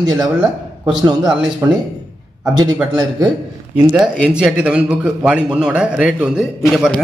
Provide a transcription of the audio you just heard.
இந்திய லெவலில் கொஸ்டினை வந்து அனலைஸ் பண்ணி அப்ஜெக்டிவ் பேட்டர்னில் இருக்குது. இந்த NCERT Tamil book volume 1ஓட rate வந்து இங்கே பாருங்கள்.